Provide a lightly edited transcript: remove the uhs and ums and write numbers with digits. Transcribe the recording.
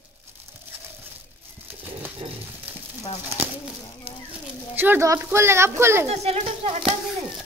बाबा रे बाबा रे। छोड़ दो, अब खोल लेगा, अब खोल लेगा। तो सेलोटेप से हटा दे।